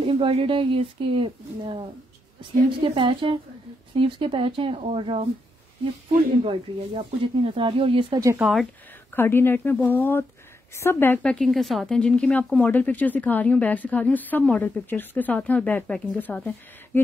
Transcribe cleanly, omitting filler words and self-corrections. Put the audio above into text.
Embroidered है, ये इसके स्लीव्स के पैच है, स्लीव्स के पैच हैं और ये फुल एम्ब्रॉयडरी है, ये आपको जितनी नजर आ रही है। और ये इसका जैकार्ड खाड़ी नेट में बहुत सब बैग पैकिंग के साथ हैं, जिनकी मैं आपको मॉडल पिक्चर्स दिखा रही हूँ, बैग दिखा रही हूँ, सब मॉडल पिक्चर्स के साथ हैं और बैग पैकिंग के साथ हैं। ये।